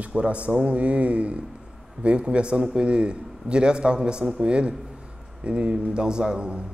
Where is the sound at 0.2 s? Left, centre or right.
Right.